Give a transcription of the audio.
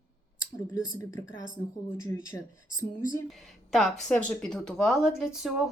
Роблю собі прекрасне охолоджуюче смузі. Так, все вже підготувала для цього.